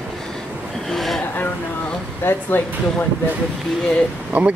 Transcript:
Yeah, I don't know. That's like the one that would be it. I'm gonna